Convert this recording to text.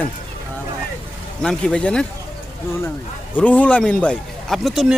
নাম কি ভাই জানেন? রুহুল আমিন ভাই। আপনি তো।